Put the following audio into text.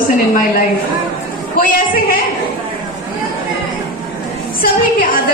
In my life. कोई ऐसे हैं? सभी के आदर्श।